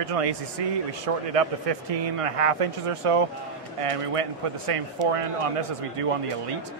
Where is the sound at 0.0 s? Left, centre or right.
Right.